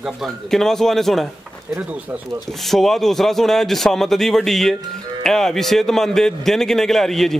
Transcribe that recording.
گبھن جی۔ کنواں سوآ نے سونا؟ ایہنے دوسرا سوآ سونا۔ سوآ دوسرا سونا ہے، جسامت دی وڈی اے، ایہہ وی صحت مند اے۔ دن کنے کو لے رہی اے جی؟